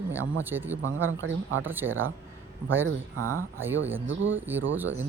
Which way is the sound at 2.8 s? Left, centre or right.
Right.